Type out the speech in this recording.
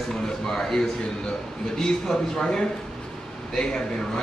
Messing with us while our ears healing up. But these puppies right here, they have been running.